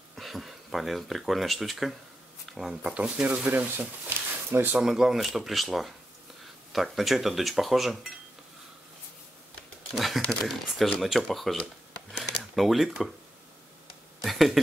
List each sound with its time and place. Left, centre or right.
0.1 s speech: centre
2.4 s a sound: centre
2.7 s speech: right
3.4 s speech: right
4.7 s speech: centre
9.9 s speech: centre
14.2 s speech: centre